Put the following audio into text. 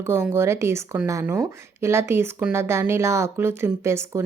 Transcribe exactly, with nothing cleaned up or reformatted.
గోంగూర తీసుకున్నాను. ఇలా తీసుకున్న దాన్ని ఇలా ఆకులు తుంపేసుకుని.